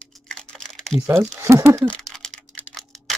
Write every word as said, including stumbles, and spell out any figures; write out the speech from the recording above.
He says.